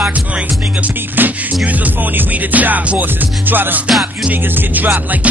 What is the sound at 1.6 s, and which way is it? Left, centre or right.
Music, right.